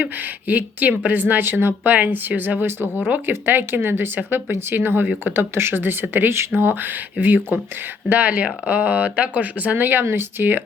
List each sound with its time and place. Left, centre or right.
0.0 s speech: right